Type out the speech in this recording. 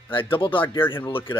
And I double dog dared him to look it